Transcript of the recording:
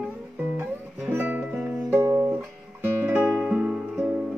(no speech)